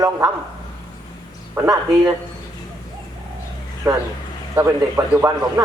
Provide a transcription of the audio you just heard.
ลองทำ มันน่าตีนะ นั่นถ้าเป็นเด็กปัจจุบันบอกน่า